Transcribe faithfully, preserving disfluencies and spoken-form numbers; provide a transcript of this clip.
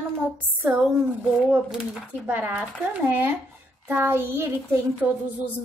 Uma opção boa, bonita e barata, né? Tá aí, ele tem todos os